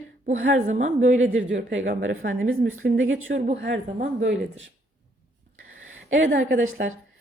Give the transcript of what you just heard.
Bu her zaman böyledir diyor Peygamber Efendimiz. Müslim'de geçiyor. Bu her zaman böyledir. Evet arkadaşlar.